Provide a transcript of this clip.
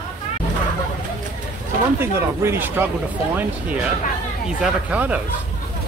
So one thing that I've really struggled to find here is avocados.